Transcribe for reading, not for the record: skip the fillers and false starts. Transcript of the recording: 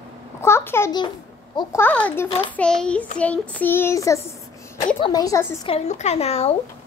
Qual que é de vocês, gente? E também já se inscreve no canal.